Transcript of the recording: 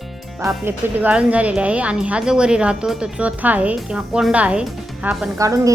आपले पीठ गाळून झालेले आहे आणि ह्या जो वरी राहतो तो चोथा आहे किंवा कोंडा आहे, हा आपण काढून.